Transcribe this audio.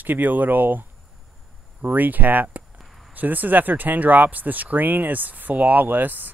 Give you a little recap. So this is after 10 drops. The screen is flawless.